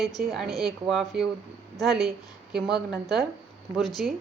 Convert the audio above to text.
आणि एक वाफ येऊ झाली की मग नंतर भुर्जी.